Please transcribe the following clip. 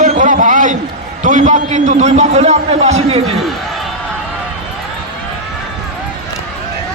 ঘোড়া ভাই, দুই পাক, কিন্তু দুই পাক হলে আপনি বাসি দিয়ে দিন।